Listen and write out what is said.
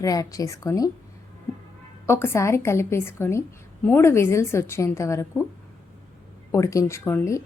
Add చేసుకొని ఒకసారి కలిపేసుకొని 3 విజిల్స్ వచ్చేంత వరకు ఉడికించుకోండి.